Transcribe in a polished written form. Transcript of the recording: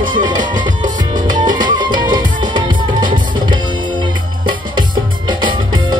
Şeyda.